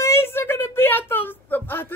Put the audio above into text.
They're gonna be at the